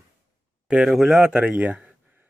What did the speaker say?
Такий регулятор є.